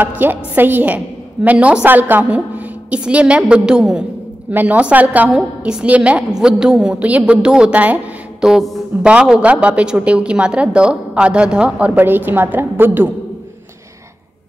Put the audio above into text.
वाक्य सही है। मैं 9 साल का हूँ इसलिए मैं बुद्धू हूँ। मैं 9 साल का हूँ इसलिए मैं बुद्धू हूँ। तो ये बुद्धू होता है, तो बा होगा, बा पे छोटे ऊ की मात्रा, द आधा ध और बड़े की मात्रा, बुद्धू।